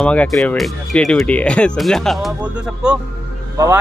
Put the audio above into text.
मामा का क्रिएटिविटी है, समझा? बाबा बोल दो सबको, बाबा।